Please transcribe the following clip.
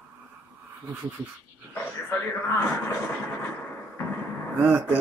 Wir verlieren A. Ah, der